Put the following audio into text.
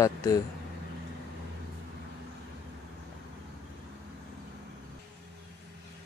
Rata.